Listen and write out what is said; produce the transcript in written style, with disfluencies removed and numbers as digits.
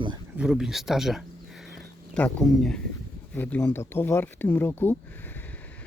W Rubinstarze. Tak u mnie wygląda towar w tym roku.